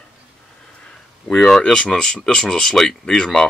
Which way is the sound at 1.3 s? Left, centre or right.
Centre.